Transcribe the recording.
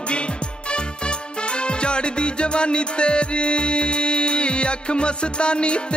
चढ़दी जवानी तेरी अख मस्तानी।